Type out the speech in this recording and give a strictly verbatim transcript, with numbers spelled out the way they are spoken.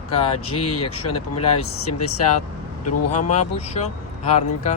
G, якщо не помиляюсь, сімдесят два, мабуть, що гарненька.